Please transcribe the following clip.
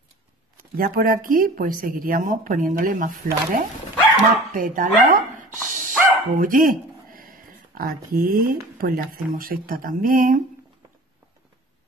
Ya por aquí pues seguiríamos poniéndole más flores, más pétalos. Oye, aquí pues le hacemos esta también.